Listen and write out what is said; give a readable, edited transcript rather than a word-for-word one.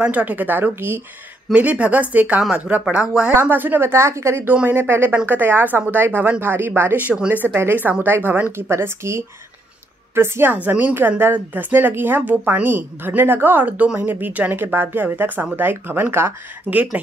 सरपंच और ठेकेदारों की मिली भगत से काम अधूरा पड़ा हुआ है। ग्रामवासियों ने बताया कि करीब 2 महीने पहले बनकर तैयार सामुदायिक भवन भारी बारिश होने से पहले ही सामुदायिक भवन की परस की प्रसियां जमीन के अंदर धंसने लगी हैं। वो पानी भरने लगा और 2 महीने बीत जाने के बाद भी अभी तक सामुदायिक भवन का गेट नहीं।